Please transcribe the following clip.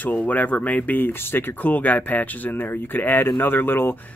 Tool, whatever it may be. You could stick your cool guy patches in there. You could add another little